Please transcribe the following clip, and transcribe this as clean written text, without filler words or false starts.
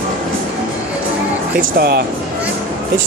Tichto.